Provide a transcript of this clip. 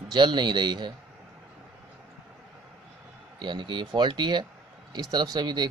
जल नहीं रही है, यानी कि ये फॉल्टी है। इस तरफ से भी देख।